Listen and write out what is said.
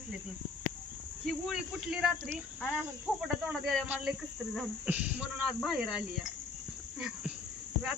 ती ही गोळी कुठली रात्री आणि असं फोपटा तोंडात गेल्या, मला लय कसतरी झालं, म्हणून आज बाहेर आली या.